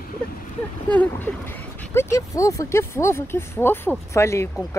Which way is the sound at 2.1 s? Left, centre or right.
Left.